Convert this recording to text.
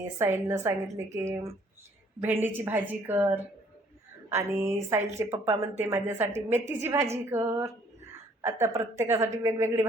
साहिलनं सांगितले की भेंडीची भाजी कर आणि साहिलचे पप्पा म्हणते माझ्यासाठी मेथीची भाजी कर. आता प्रत्येकासाठी वेगवेगळी.